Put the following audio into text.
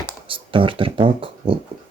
Starter pack.